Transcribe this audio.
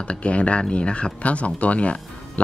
ตะแกรงด้านนี้นะครับ ทั้ง 2 ตัวเนี่ย